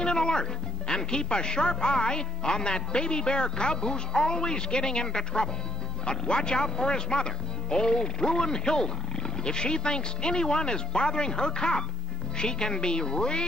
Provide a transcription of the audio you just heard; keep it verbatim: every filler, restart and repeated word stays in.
And alert and keep a sharp eye on that baby bear cub who's always getting into trouble. But watch out for his mother, old Bruin Hilda. If she thinks anyone is bothering her cub, she can be real.